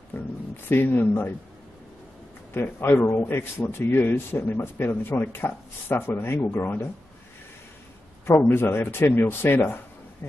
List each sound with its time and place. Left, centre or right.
0.1 s a sound: left
0.7 s speech: left
2.5 s a man's voice: left
8.3 s a man's voice: left